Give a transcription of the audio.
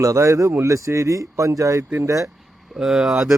അതായത് മുല്ലശ്ശേരി പഞ്ചായത്തിന്റെ.